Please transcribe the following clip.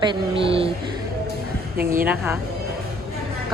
เป็นมี อย่างนี้นะคะ